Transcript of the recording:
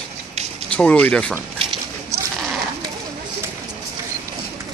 Totally different.